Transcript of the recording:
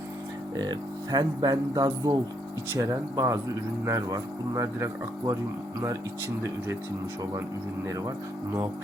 Fenbendazol içeren bazı ürünler var. Bunlar direkt akvaryumlar içinde üretilmiş olan ürünleri var. No.